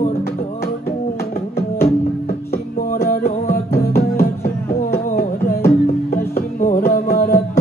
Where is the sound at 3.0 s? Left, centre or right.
Left.